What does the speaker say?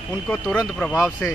उनको तुरंत प्रभाव से।